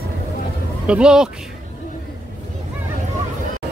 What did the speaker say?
Good luck.